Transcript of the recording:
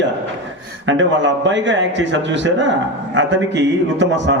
అంటే వాళ్ళ అబ్బాయిగా యాక్ట్ చేశారు చూసారా, అతనికి ఉత్తమ సహ.